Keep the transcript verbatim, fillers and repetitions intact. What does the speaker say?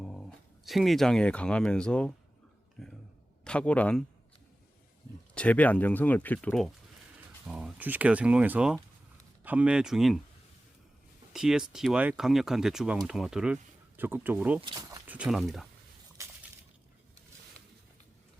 생리장애에 강하면서 탁월한 재배 안정성을 필두로 어, 주식회사 생농에서 판매 중인 티에스티와이 강력한 대추방울 토마토를 적극적으로 추천합니다.